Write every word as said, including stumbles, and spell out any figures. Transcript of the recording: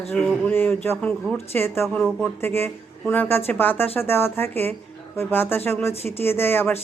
উনি যখন ঘুরছে তখন উপর থেকে ওনার কাছে বাতাসা দেওয়া থাকে, ওই বাতাসাগুলো ছিটিয়ে দেয় আবার।